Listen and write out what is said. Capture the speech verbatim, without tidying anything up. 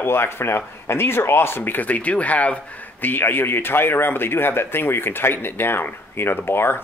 Will act for now. And these are awesome because they do have the, uh, you know, you tie it around, but they do have that thing where you can tighten it down. You know, the bar.